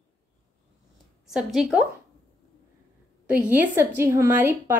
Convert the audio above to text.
सब्जी को। तो ये सब्जी हमारी।